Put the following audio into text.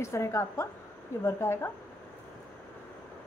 इस तरह का आपका ये वर्क आएगा।